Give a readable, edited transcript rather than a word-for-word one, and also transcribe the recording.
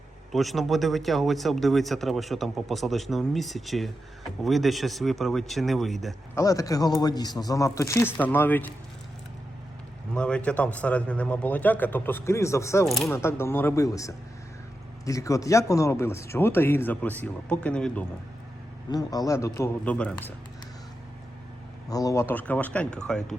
Точно буде витягуватися, обдивитися треба, що там по посадочному місці, чи вийде щось виправити, чи не вийде. Але таки голова дійсно занадто чиста, навіть там всередині нема болотяки, тобто, скоріш за все, воно не так давно робилося. Тільки от як воно робилося, чого та гільза просіла, поки невідомо. Ну, але до того доберемося. Голова трошки важкенька, хай тут.